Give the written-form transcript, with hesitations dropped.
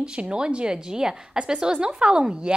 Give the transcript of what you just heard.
No dia a dia, as pessoas não falam.